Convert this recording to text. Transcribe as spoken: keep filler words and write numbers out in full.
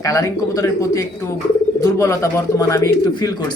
Colouring কবুতরের প্রতি একটু দুর্বলতা বর্তমানে আমি একটু ফিল করছি।